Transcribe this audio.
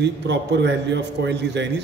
The proper value of coil design is.